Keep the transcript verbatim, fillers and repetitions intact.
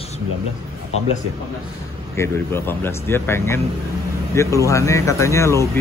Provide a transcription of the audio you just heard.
sembilan belas, delapan belas ya? Oke, dua ribu delapan belas. Dia pengen, dia keluhannya katanya low.